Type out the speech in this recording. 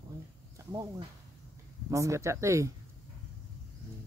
ចាក់មក មកយកចាក់ទេ។